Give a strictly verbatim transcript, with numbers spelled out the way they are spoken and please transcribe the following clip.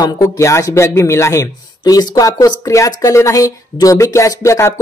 हमको कैशबैक भी मिला है। तो इसको आपको स्क्रैच कर लेना है। जो भी कैशबैक आपको।